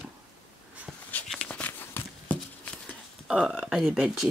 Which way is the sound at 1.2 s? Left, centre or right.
Centre.